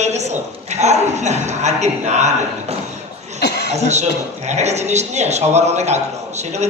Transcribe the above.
হয়ে গেছো? আরে না, আরে না না। আচ্ছা শোনো, একটা জিনিস নিয়ে সবার অনেক আগ্রহ, সেটা।